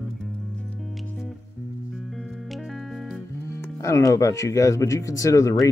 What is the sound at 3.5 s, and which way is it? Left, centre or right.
Speech, left.